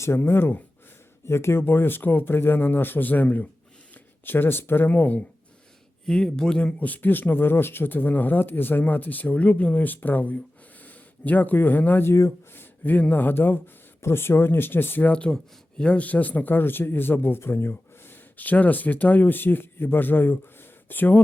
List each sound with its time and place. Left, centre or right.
0.0 s speech: left
6.1 s speech: centre
6.7 s speech: left
15.1 s speech: centre